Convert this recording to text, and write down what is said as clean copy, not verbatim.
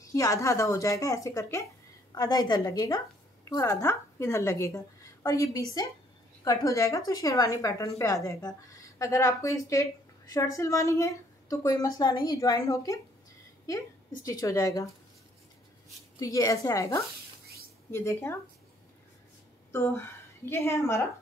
ये आधा आधा हो जाएगा, ऐसे करके आधा इधर लगेगा और आधा इधर लगेगा और ये बीच से कट हो जाएगा, तो शेरवानी पैटर्न पे आ जाएगा। अगर आपको स्ट्रेट शर्ट सिलवानी है तो कोई मसला नहीं, ये ज्वाइंट होके ये स्टिच हो जाएगा। तो ये ऐसे आएगा, ये देखें आप। तो ये है हमारा।